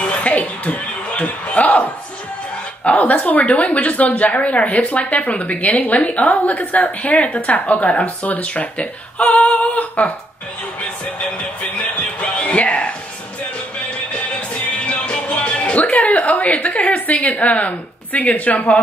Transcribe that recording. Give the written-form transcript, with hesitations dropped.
Hey, do, do. Oh, oh, that's what we're doing? We're just gonna gyrate our hips like that from the beginning? Let me, oh, look, it's got hair at the top. Oh God, I'm so distracted. Oh, oh. Yeah. Look at her over here. Look at her singing Sean Paul.